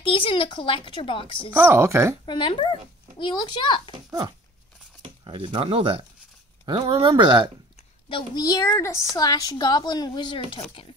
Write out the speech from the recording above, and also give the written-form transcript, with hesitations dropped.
These in the collector boxes. Oh, okay. Remember? We looked it up. Oh. I did not know that. I don't remember that. The weird slash goblin wizard token.